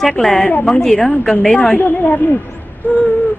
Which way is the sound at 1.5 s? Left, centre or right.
Left.